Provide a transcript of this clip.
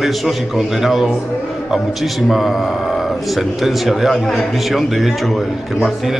Presos y condenados a muchísimas sentencias de años de prisión. De hecho, el que más tiene.